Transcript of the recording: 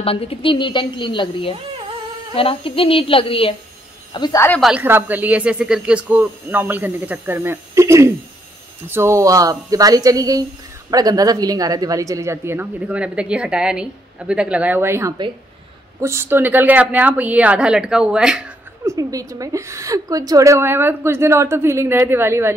बांध के कितनी neat and clean लग रही है, है ना, कितनी नीट लग रही है। अभी सारे बाल खराब कर लिए ऐसे ऐसे करके उसको नॉर्मल करने के चक्कर में। सो दिवाली चली गई, बड़ा गंदा सा फीलिंग आ रहा है, दिवाली चली जाती है ना। ये देखो मैंने अभी तक ये हटाया नहीं, अभी तक लगाया हुआ है यहाँ पे, कुछ तो निकल गया अपने आप, ये आधा लटका हुआ है बीच में कुछ छोड़े हुए हैं, बस कुछ दिन और तो फीलिंग रहे दिवाली वाली।